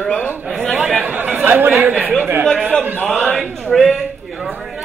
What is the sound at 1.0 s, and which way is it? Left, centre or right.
Chatter, right.